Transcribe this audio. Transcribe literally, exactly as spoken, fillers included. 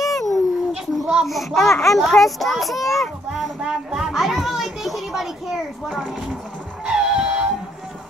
And, Just blah, blah, blah, and, and Preston's here. Blah, blah, blah, blah. I don't really think anybody cares what our names are.